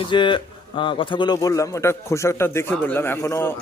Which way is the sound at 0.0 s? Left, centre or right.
Centre.